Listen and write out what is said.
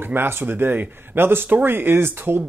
Master of the Day. Now, the story is told